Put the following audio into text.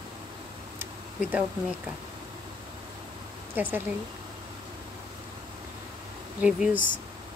Without makeup. कैसा लगी? Reviews.